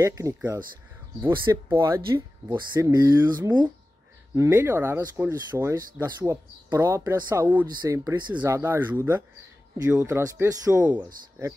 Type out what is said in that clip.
Técnicas, você pode, você mesmo, melhorar as condições da sua própria saúde sem precisar da ajuda de outras pessoas. É.